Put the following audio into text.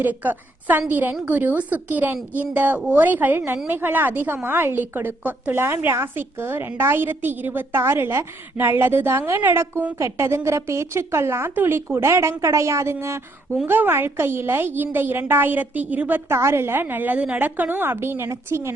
இருக்கு. சந்திரன், குரு, சுக்கிரன் இந்த ஓரைகள் நன்மைகளை அதிகமா அள்ளி கொடுக்கும். துலாம் ராசிக்கு 2026 நல்லது தாங்க நடக்கும். கெட்டதுங்கிற பேச்சுக்கெல்லாம் துளி கூட இடம் கிடையாதுங்க. உங்க வாழ்க்கையில இந்த 2026 நல்லது நடக்கணும் அப்படின்னு நினைச்சீங்கன்னா.